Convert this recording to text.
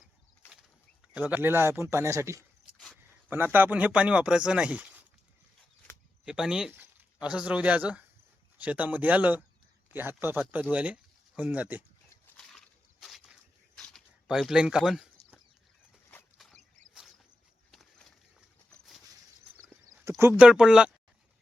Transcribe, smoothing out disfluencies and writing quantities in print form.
हे बघा, आलेला आहे आपण पाण्यासाठी, पण आता आपण हे पाणी वापरायचं नाही. हे पाणी असंच राहू द्यायचं. शेतामध्ये आलं की हातपाय फातपाय धुवायला होऊन जाते. पाईपलाईन का पण तर खूप दड पडला.